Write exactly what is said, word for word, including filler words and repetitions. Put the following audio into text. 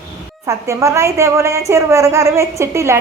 സത്യം പറഞ്ഞാൽ ഇതേപോലെ ഞാൻ ചെറുപയർ കറി വെച്ചിട്ടില്ല.